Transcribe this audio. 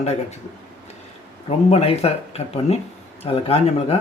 கிடச்சிது. ரொம்ப நைஸாக கட் பண்ணி அதில் காஞ்ச மிளகாய்.